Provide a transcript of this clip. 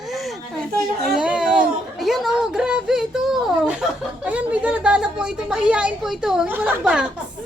Ito yung Ayan. Ayan, oh, grabe ito. Ayan, may dala-dala po ito. Mahiyain po ito. Walang box.